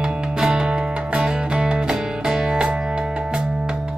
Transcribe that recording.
(no speech)